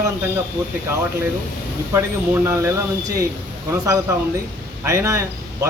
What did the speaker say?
విజయవంతంగా పూర్తి కావట్లేదు. ఇప్పటికీ 3-4 నెలల నుంచి కొనసాగుతూ ఉంది. అయినా.